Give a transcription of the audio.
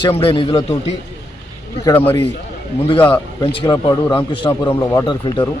HMDA నిధులతోటి ఇక్కడ మరి ముందుగా పెంచికలపాడు, రామకృష్ణాపురంలో వాటర్ ఫిల్టరు.